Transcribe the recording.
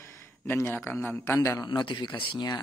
dan nyalakan tanda notifikasinya.